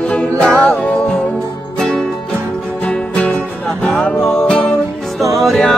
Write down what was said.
La'o, la halo istória.